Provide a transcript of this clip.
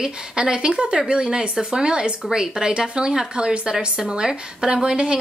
And I think that they're really nice. The formula is great, but I definitely have colors that are similar, but I'm going to hang